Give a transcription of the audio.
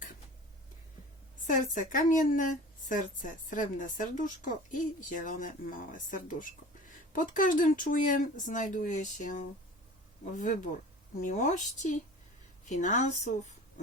Serce kamienne, serce srebrne serduszko i zielone małe serduszko. Pod każdym czujem znajduje się wybór miłości, finansów,